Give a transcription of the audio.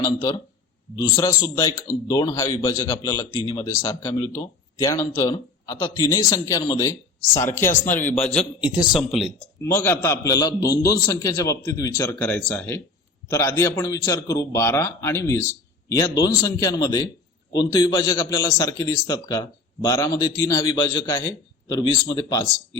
नंतर दुसरा सुद्धा एक 2 हा विभाजक आपल्याला तिन्हीमध्ये सारखा मिळतो. त्यानंतर आता तीनही संख्यांमध्ये सारखे असणारे विभाजक इथे संपलेत. मग आता आपल्याला दोन दोन संख्येच्या बाबतीत विचार करायचा आहे. तर आधी आपण विचार करू 12 आणि 20 या दोन संख्यांमध्ये कोणते विभाजक आपल्याला सारखे दिसतात का? 12मध्ये 3 हा विभाजक आहे, तर 20मध्ये 5.